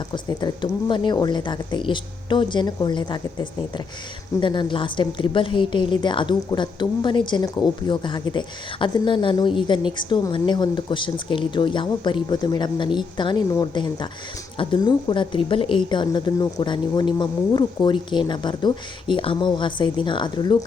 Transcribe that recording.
ಸ್ನೇಹಿತರೆ, ತುಂಬಾ ಒಳ್ಳೆಯದಾಗುತ್ತೆ, ಎಷ್ಟೋ ಜನಕ್ಕೆ ಒಳ್ಳೆಯದಾಗುತ್ತೆ ಸ್ನೇಹಿತರೆ. ಇಂದ ನಾನು ಲಾಸ್ಟ್ ಟೈಮ್ 888 ಹೇಳಿದ್ದೆ, ಅದು ಕೂಡ ತುಂಬಾ ಜನಕ್ಕೆ ಉಪಯೋಗ ಆಗಿದೆ. ಅದನ್ನು ನಾನು ಈಗ ನೆಕ್ಸ್ಟು ಮೊನ್ನೆ ಒಂದು ಕ್ವಶನ್ಸ್ ಕೇಳಿದರು, ಯಾವಾಗ ಬರೀಬೋದು ಮೇಡಮ್, ನಾನು ಈಗ ತಾನೇ ನೋಡಿದೆ ಅಂತ. ಅದನ್ನೂ ಕೂಡ 888 ಅನ್ನೋದನ್ನು ಕೂಡ ನೀವು ನಿಮ್ಮ 3 ಕೋರಿಕೆಯನ್ನು ಬರೆದು ಈ ಅಮಾವಾಸ್ಯೆ ದಿನ, ಅದರಲ್ಲೂ.